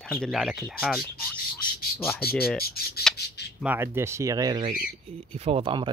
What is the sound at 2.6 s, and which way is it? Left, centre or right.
Speech, left.